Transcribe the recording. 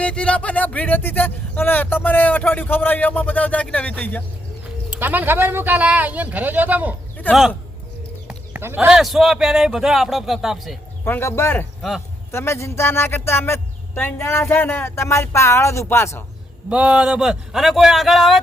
વેચી ના પણ આ ભીડ હતી તે અને તમારે અઠવાડિયું ખવડાવ્યું એમાં બધા દાગીના વેચાઈ ગયા. તમને ખબર હું કાલ આ અહીંયા ઘરે ગયો તો હું. એ તો હા. તમે અરે 100 પહેરે એ બધો આપણો પ્રતાપ છે. પણ ગબ્બર, હા. તમે ચિંતા ના કરતા, અમે ત્રણ જણા છે ને તમારી પહાડ જ ઊભા છો. બરોબર, અને કોઈ આગળ આવે.